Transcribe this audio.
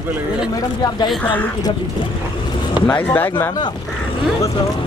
Madam जी आप जाइए थोड़ा लुक इधर दीजिए। Nice bag ma'am.